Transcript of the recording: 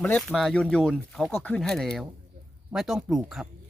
มล็ดมาโยนโยนเขาก็ขึ้นให้แล้ว ไม่ต้องปลูกครับ